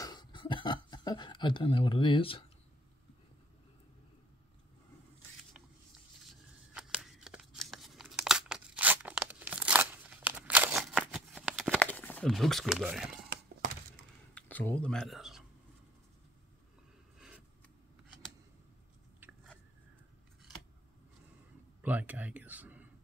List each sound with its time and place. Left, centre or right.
0.0 s a sound: centre
6.7 s tearing: centre
14.3 s speech: centre
21.8 s speech: centre